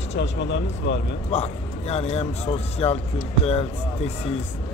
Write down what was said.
Çalışmalarınız var mı? Var. Yani hem sosyal, kültürel, tesis,